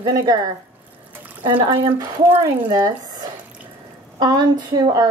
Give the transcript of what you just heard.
Vinegar. And I am pouring this onto our